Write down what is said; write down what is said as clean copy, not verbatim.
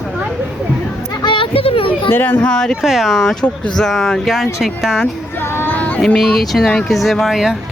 Ben ayakta duruyorum. Deren harika ya. Çok güzel. Gerçekten. Emeği geçen herkese var ya.